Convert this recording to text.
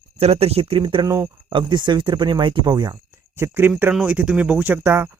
चला तर शेतकरी मित्रांनो, अगदी सविस्तरपणे माहिती पाहूया. शेतकरी मित्रांनो, इथे तुम्ही बघू शकता.